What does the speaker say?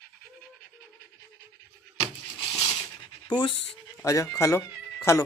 पूस आजा, खा लो खा लो।